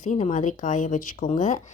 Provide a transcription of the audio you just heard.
இந்த மாதிரி காய வச்சுக்கோங்க.